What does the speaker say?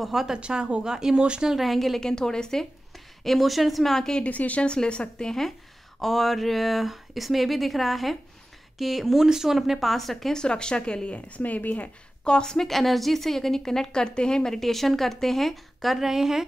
बहुत अच्छा होगा। इमोशनल रहेंगे लेकिन थोड़े से इमोशंस में आके डिसीजंस ले सकते हैं। और इसमें ये भी दिख रहा है कि मून स्टोन अपने पास रखें सुरक्षा के लिए, इसमें ये भी है। कॉस्मिक एनर्जी से अगर ये कनेक्ट करते हैं, मेडिटेशन करते हैं, कर रहे हैं।